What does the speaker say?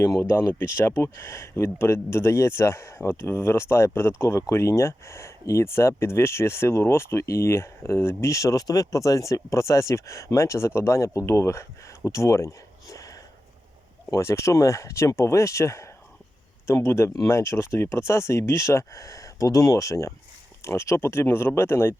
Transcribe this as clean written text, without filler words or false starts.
Дану підщепу, додається, от, виростає придаткове коріння, і це підвищує силу росту і більше ростових процесів, менше закладання плодових утворень. Ось, якщо ми чим повище, тим буде менше ростові процеси і більше плодоношення. Що потрібно зробити?